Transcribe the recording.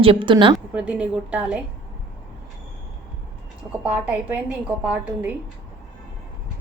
చెప్తున్నా. ఇప్పుడు దీన్ని కుట్టాలి. ఒక పార్ట్ అయిపోయింది, ఇంకో పార్ట్ ఉంది.